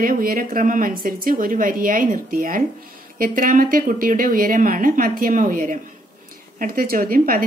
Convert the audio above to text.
ഉയരക്രമം അനുസരിച്ച് ഒരു വരിയായി നിർത്തിയാൽ എത്രാമത്തെ കുട്ടിയുടെ ഉയരമാണ് മധ്യമ ഉയരം? അടുത്ത ചോദ്യം.